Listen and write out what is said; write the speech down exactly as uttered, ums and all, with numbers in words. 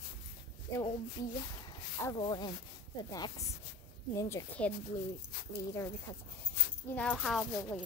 It will be Evelyn, the next Ninja Kid Blue leader, because you know how the leader.